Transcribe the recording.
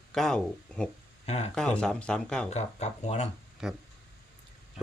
96 9339 ครับกลับหัวนำ ครับ